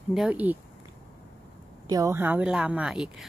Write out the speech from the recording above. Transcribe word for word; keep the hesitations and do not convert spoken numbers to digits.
เดี๋ยวอีก เดี๋ยวหาเวลามาอีก